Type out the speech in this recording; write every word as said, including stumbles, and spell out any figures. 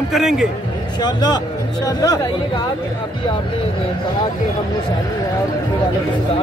करेंगे इंशाअल्लाह इंशाअल्लाह। बताइएगा कि अभी आपने कहा कि हम हुसैनी हैं और कूफे वालों की सजा।